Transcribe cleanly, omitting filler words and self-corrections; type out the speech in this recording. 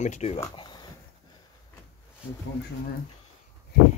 Me to do that. The function room.